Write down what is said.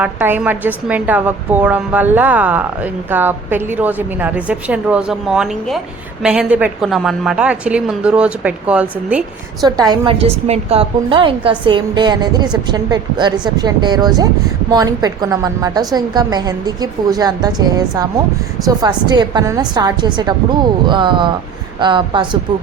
Time adjustment అవ్వకపోవడం వల్ల ఇంకా పెళ్లి రోజు, మీన్ రిసెప్షన్ రోజు మార్నింగే మెహందీ పెట్టుకున్నాం అనమాట. యాక్చువల్లీ ముందు రోజు పెట్టుకోవాల్సింది. So time adjustment కాకుండా ఇంకా సేమ్ డే అనేది రిసెప్షన్ డే రోజే మార్నింగ్ పెట్టుకున్నాం అనమాట. సో ఇంకా మెహందీకి పూజ అంతా చేసేసాము. సో ఫస్ట్ ఏ పనైనా స్టార్ట్ చేసేటప్పుడు పసుపు.